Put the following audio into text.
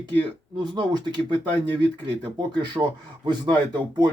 Ну, знову ж таки, питання відкрите. Поки що, ви знаєте, у Польщі.